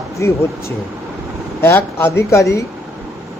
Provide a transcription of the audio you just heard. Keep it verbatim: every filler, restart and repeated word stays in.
রাত্রি হচ্ছে। এক আধিকারিক।